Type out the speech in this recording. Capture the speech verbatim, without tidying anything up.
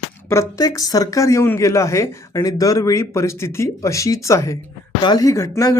प्रत्येक सरकार येऊन गेलं आहे आणि दरवेळी परिस्थिती अशीच आहे. काल ही घटना.